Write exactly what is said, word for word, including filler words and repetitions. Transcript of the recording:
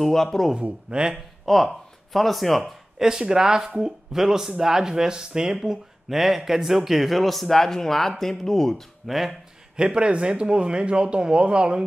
Aprovou, né? Ó, fala assim, ó, este gráfico velocidade versus tempo, né? Quer dizer o quê? Velocidade de um lado, tempo do outro, né? Representa o movimento de um automóvel ao longo